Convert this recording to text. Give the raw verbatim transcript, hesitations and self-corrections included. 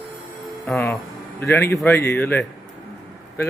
ആ, ബിരിയാണിക്ക് ഫ്രൈ ചെയ്യും അല്ലേ? ഇതൊക്കെ.